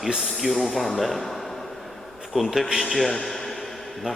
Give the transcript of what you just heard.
Jest skierowane w kontekście.